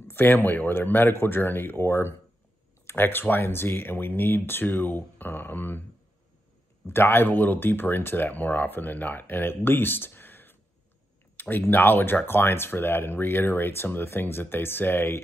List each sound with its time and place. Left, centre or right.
0.1 s speech: left
6.9 s speech: left